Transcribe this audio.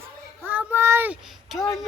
আমার।